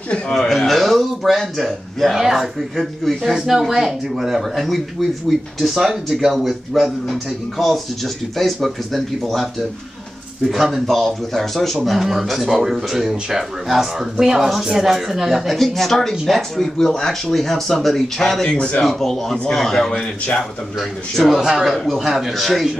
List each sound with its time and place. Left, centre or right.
0.3 s speech: centre
2.1 s speech: centre
2.8 s speech: centre
3.3 s speech: centre
10.5 s speech: centre
15.4 s speech: centre
21.4 s speech: centre